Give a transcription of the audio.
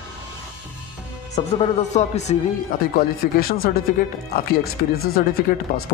सबसे पहले दोस्तों आपकी CV, आपकी क्वालिफिकेशन सर्टिफिकेट, आपकी experience certificate, passport.